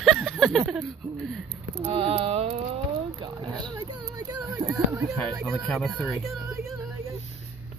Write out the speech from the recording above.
Oh god. Oh my god, oh my god, oh my god, oh my god. Alright, on the count of three. Oh my god, oh my god, oh my god.